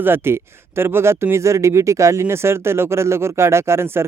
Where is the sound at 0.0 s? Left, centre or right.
Right.